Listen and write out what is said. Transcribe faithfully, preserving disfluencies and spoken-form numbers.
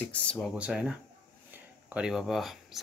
Six भएको छ होइन, करिब अब।